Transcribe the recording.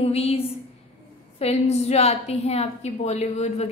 Movies, films जो आती हैं आपकी बॉलीवुड।